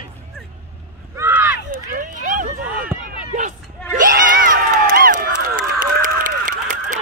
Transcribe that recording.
Yes!